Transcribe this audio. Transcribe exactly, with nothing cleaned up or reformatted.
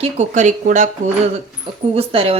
ಕುಕ್ಕರಿಗೆ ಕೂಡ ಕೂದ ಕೂಗಿಸ್ತಾರೆ.